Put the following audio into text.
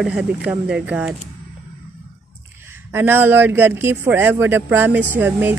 Have become their God. And now, Lord God, keep forever the promise you have made.